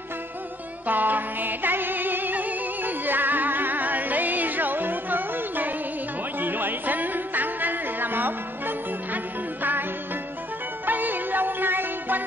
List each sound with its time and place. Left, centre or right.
0.8 s music: right
10.9 s music: right